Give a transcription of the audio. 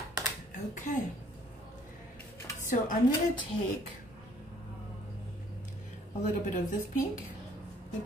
Okay, so I'm gonna take a little bit of this pink, the